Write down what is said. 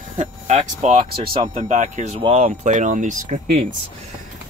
Xbox or something back here as well and play it on these screens.